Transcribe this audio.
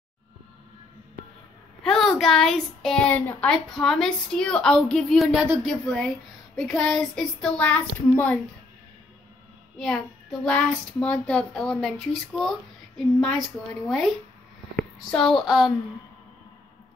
Hello guys, and I promised you I'll give you another giveaway because it's the last month. Yeah, the last month of elementary school, in my school anyway. So,